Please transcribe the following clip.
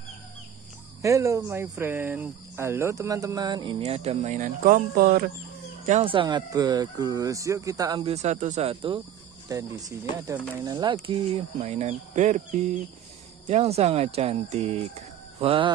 Hello my friend. Halo teman-teman, ini ada mainan kompor yang sangat bagus. Yuk kita ambil satu-satu. Dan di sini ada mainan lagi, mainan Barbie yang sangat cantik. Wow.